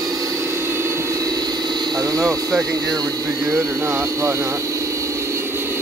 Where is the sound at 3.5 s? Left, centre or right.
Right.